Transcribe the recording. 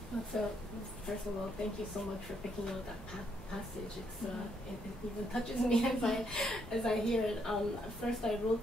So, first of all, thank you so much for picking out that passage. It even touches me as I hear it. First, I wrote